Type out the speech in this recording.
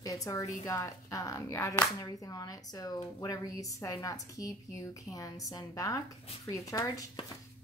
It's already got your address and everything on it, so whatever you decide not to keep, you can send back free of charge.